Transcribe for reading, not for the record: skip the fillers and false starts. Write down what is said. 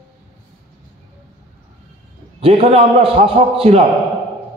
যেখানে আমরা শাসক ছিলাম।